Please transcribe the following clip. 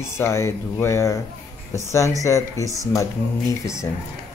Side where the sunset is magnificent.